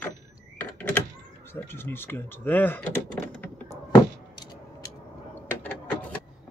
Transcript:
So that just needs to go into there.